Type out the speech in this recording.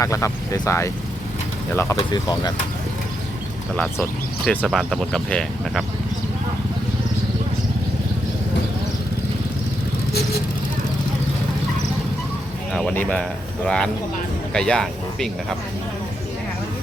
แล้วครับสายๆ เดี๋ยวเราเข้าไปซื้อของกัน ตลาดสดเทศบาลตำบลกำแพงนะครับ วันนี้มาร้านไก่ย่างหมูปิ้งนะครับ